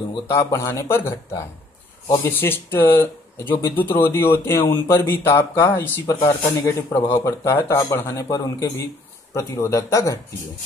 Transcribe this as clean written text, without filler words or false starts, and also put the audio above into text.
वो ताप बढ़ाने पर घटता है। और विशिष्ट जो विद्युत रोधी होते हैं उन पर भी ताप का इसी प्रकार का नेगेटिव प्रभाव पड़ता है, ताप बढ़ाने पर उनके भी प्रतिरोधकता घटती है।